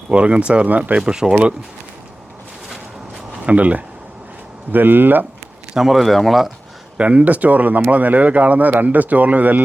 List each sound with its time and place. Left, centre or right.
0.1 s speech: right
1.1 s speech: centre
3.4 s speech: right
5.7 s speech: centre
6.9 s speech: right